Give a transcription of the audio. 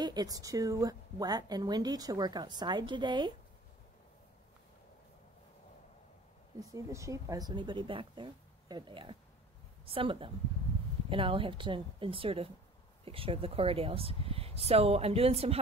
It's too wet and windy to work outside today. You see the sheep? Is anybody back there? There they are. Some of them. And I'll have to insert a picture of the Corriedales. So I'm doing some